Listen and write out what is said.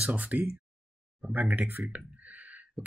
of the magnetic field.